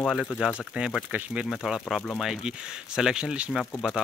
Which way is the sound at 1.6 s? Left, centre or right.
Centre.